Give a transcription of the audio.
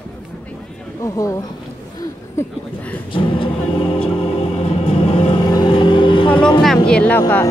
โอ้โห พอลงน้ำเย็นแล้วก็